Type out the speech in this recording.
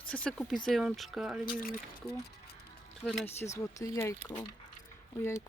Chcę sobie kupić zajączka, ale nie wiem jakiego. 12 zł, jajko. O jajko.